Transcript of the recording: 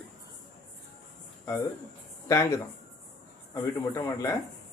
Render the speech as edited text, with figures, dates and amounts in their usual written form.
அது டேங்கு தான். வீட்டு மொட்டை மாடியில்.